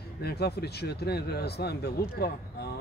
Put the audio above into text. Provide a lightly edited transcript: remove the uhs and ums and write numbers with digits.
Dejan Klafurić, trener Slaven Belupa.